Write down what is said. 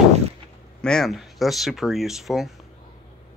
Man, that's super useful.